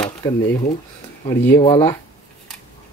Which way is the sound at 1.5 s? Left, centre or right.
Centre.